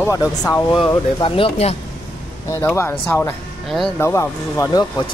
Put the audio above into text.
Đấu vào đường sau để van nước nhá. Đấy, đấu vào đằng sau này. Đấy, đấu vào nước của.